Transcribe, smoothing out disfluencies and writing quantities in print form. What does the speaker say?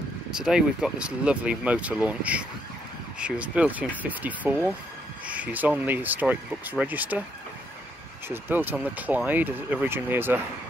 Today we've got this lovely motor launch. She was built in 54. She's on the Historic Books Register. She was built on the Clyde originally as a